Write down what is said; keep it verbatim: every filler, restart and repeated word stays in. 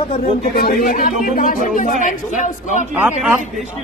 कर रहे हैं उनको पसंद नहीं है। आपके भाषण जो स्पंज किया उसको आप आप आप।